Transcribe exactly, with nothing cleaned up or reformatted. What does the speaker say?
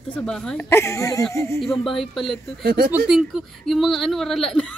Ito sa bahay. Nagulat ako. Ibang bahay pala to. Tapos pagtingin ko, yung mga ano, warala na.